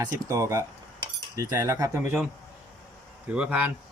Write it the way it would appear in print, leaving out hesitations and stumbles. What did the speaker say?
50 ตัวก็ดีใจแล้วครับท่านผู้ชม ถือว่าผ่าน